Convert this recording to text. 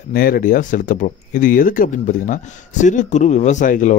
நேரடியாக செலுத்தப்படும். இது எதுக்கு அப்படின்னு பார்த்தீங்கன்னா, சிறு குறு விவசாயிகளோட.